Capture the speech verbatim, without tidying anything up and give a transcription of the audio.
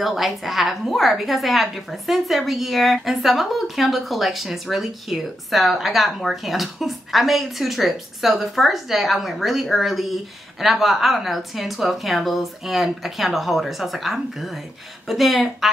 Like to have more because they have different scents every year. And so my little candle collection is really cute. So I got more candles. I made two trips. So the first day I went really early and I bought, I don't know, ten, twelve candles and a candle holder. So I was like, I'm good. But then I